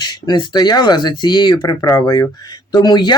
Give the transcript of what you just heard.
Не стояла за цією приправою. Тому я.